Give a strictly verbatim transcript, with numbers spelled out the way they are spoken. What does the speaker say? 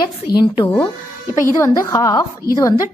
X into இப்போ இது வந்து ஹாஃப், இது வந்து.